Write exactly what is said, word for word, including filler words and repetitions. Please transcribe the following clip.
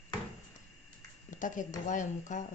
Так як буває мука.